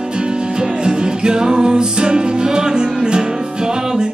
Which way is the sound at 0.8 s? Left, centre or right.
Right.